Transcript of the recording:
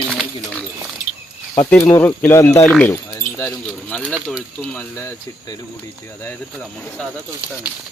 200 kilo കയറും. 100-200 kilo എന്തായാലും വരും. എന്തായാലും കയറും. നല്ല തൊഴുത്തും നല്ല ചിട്ടല് കൂടിയിട്ട്, അതായത് ഇപ്പൊ നമുക്ക് സാധാ തൊഴുത്താണ്.